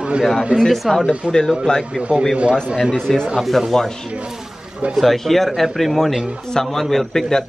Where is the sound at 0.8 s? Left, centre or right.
Centre.